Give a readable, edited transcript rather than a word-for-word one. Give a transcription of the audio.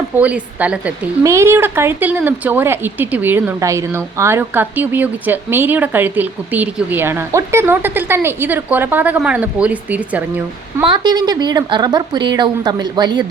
Police സ്ഥലത്തെത്തി. മേരിയുടെ കഴുത്തിൽ നിന്നും ചോര ഇറ്റിറ്റ് വീഴുന്നുണ്ടായിരുന്നു. ആരോ കത്തി ഉപയോഗിച്ച് മേരിയുടെ കഴുത്തിൽ കുത്തിയിരിക്കുകയാണ്. ഒറ്റ നോട്ടത്തിൽ തന്നെ ഇതൊരു കൊലപാതകമാണെന്ന് പോലീസ് തിരിച്ചറിഞ്ഞു. മാത്യുവിന്റെ വീടും റബ്ബർ പുരയിടവും തമ്മിൽ വലിയ